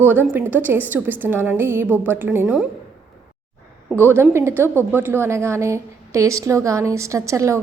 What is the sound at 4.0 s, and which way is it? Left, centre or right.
A woman's voice, centre.